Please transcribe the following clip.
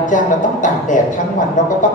จ้างเราต้องตากแดดทั้งวันเราก็ต้อง